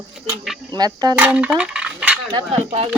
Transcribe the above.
మెత్తాలంతా. మెత్తాలు బాగా.